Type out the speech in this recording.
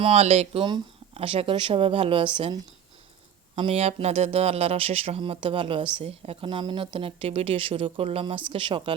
আলাইকুম, আশা করি সবাই ভালো আছেন। আমি আপনাদের দোয়া আল্লাহর অশেষ রহমতে ভালো আছি। এখন আমি নতুন একটি ভিডিও শুরু করলাম আজকে সকাল।